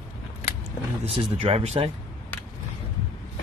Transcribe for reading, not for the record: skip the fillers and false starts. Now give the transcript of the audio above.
This is the driver's side.